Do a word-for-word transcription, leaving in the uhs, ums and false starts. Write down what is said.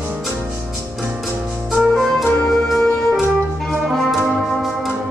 (no speech)